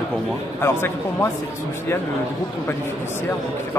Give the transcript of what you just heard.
Pour moi. Alors Sacré pour moi, c'est une filiale du groupe Compagnie Fiduciaire, donc qui fait